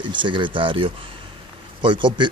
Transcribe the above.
Il segretario. Poi